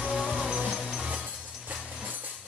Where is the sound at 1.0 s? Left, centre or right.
Right.